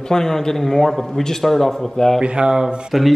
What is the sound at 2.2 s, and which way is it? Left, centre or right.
Speech, right.